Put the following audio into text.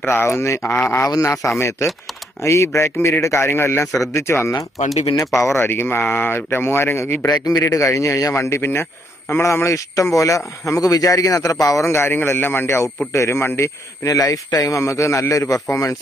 ആവുന്ന ആ സമയത്ത് ഈ ബ്രേക്കിംഗ് പീരീഡ് കാര്യങ്ങളെല്ലാം ശ്രദ്ധിച്ച് വന്ന വണ്ടി പിന്നെ പവറായിരിക്കും. 3000 ഈ ബ്രേക്കിംഗ് പീരീഡ് കഴിഞ്ഞ് കഴിഞ്ഞാൽ വണ്ടി പിന്നെ നമ്മൾ ഇഷ്ടം പോലെ നമുക്ക് വിചാരിക്കുന്ന അത്ര പവറും കാര്യങ്ങളെല്ലാം വണ്ടി ഔട്ട്പുട്ട് തരും. വണ്ടി പിന്നെ ലൈഫ് ടൈം നമുക്ക് നല്ലൊരു പെർഫോമൻസ്.